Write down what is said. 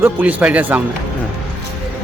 Police ফাঁড়িটার সামনে। হ্যাঁ।